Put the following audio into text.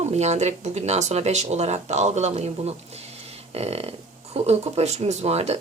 Mı? Yani direkt bugünden sonra 5 olarak da algılamayın bunu. Kupa üçlümüz vardı.